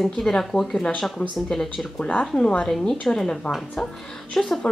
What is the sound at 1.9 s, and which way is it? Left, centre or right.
Speech, left.